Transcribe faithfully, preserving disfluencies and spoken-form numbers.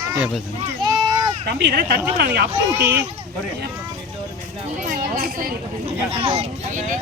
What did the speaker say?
தம்பி, இதெல்லாம் தட்டி விடாதீங்க. அப்பு ஊட்டி.